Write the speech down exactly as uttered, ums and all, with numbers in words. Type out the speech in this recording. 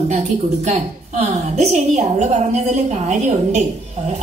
ഉണ്ടാക്കി കൊടുക്കാൻ. ആ, അത് ശരിയാ, അവള് പറഞ്ഞതില് കാര്യമുണ്ട്.